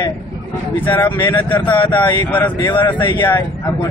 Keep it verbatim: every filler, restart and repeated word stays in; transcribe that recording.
બિચારા મહેનત કરતા હતા, એક વર્ષ બે વર્ષ થઈ ગયા. આ.